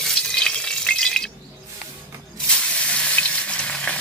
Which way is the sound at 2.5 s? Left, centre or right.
Centre.